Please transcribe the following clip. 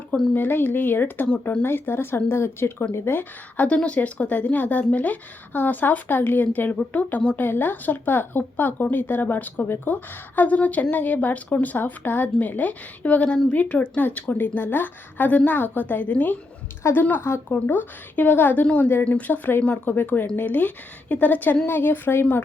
ಮಾಡ್ಕೊಂಡ್ಮೇಲೆ ಇಲ್ಲಿ 2 ಟೊಮೊಟೊನ ಈ ಥರ ಸಣ್ಣದಾಗಿ ಹಚ್ಚಿಟ್ಕೊಂಡಿದ್ದೆ, ಅದನ್ನು ಸೇರಿಸ್ಕೊತಾ ಇದ್ದೀನಿ. ಅದಾದಮೇಲೆ ಸಾಫ್ಟ್ ಆಗಲಿ ಅಂತ ಹೇಳ್ಬಿಟ್ಟು ಟೊಮೊಟೊ ಎಲ್ಲ ಸ್ವಲ್ಪ ಉಪ್ಪು ಹಾಕ್ಕೊಂಡು ಈ ಥರ ಬಾಡಿಸ್ಕೋಬೇಕು. ಅದನ್ನು ಚೆನ್ನಾಗಿ ಬಾಡಿಸ್ಕೊಂಡು ಸಾಫ್ಟ್ ಆದಮೇಲೆ ಇವಾಗ ನಾನು ಬೀಟ್ರೋಟ್ನ ಹಚ್ಕೊಂಡಿದ್ನಲ್ಲ, ಅದನ್ನು ಹಾಕೋತಾ ಇದ್ದೀನಿ. ಅದನ್ನು ಹಾಕ್ಕೊಂಡು ಇವಾಗ ಅದನ್ನು ಒಂದೆರಡು ನಿಮಿಷ ಫ್ರೈ ಮಾಡ್ಕೋಬೇಕು ಎಣ್ಣೆಲಿ. ಈ ಥರ ಚೆನ್ನಾಗಿ ಫ್ರೈ.